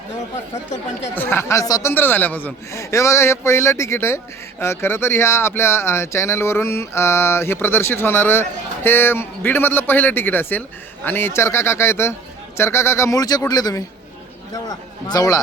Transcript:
जवळपास 70-75. स्वतंत्र झाल्यापासून. हे बघा, हे पहिलं तिकीट आहे. खरं तर ह्या आपल्या चॅनलवरून हे प्रदर्शित होणारं हे बीडमधलं पहिलं तिकीट असेल. आणि चरका काका येतं. चरका काका, मूळचे कुठले तुम्ही? जवळा. जवळा.